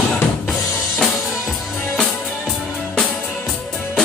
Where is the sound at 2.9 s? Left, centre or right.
Centre.